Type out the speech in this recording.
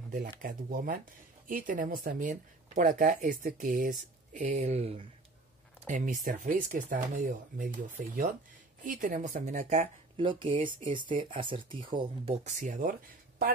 De la Catwoman. Y tenemos también por acá este que es el Mr. Freeze, que está medio, medio feyón. Y tenemos también acá lo que es este acertijo boxeador.